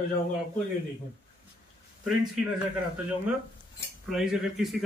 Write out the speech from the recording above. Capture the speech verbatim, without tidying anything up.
जाऊंगा आपको, ये देखो प्रिंट्स की नजर कराता जाऊंगा। प्राइस अगर किसी का।